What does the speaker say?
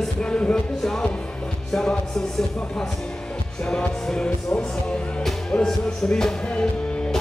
Das Brennen hört nicht auf. Ich habe Angst, es zu verpassen. Ich habe Angst, wir lösen uns auf. Und es wird schon wieder hell.